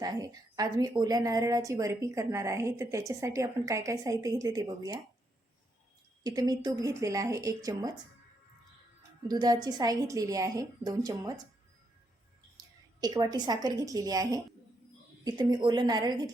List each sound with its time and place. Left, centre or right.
0.0 s a woman's voice: centre
6.2 s a woman's voice: centre
9.2 s a woman's voice: centre
12.5 s a woman's voice: centre